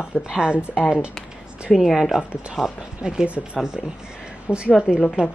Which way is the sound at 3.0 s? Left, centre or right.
Centre.